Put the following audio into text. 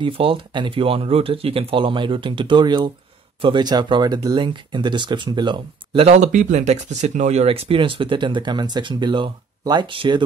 Default, and if you want to root it, you can follow my rooting tutorial, for which I have provided the link in the description below. Let all the people in TechXplicit know your experience with it in the comment section below. Like, share the